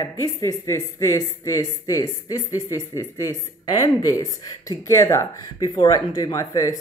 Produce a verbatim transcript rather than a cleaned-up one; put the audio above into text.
This, this, this, this, this, this, this, this, this, this, this, and this together before I can do my first.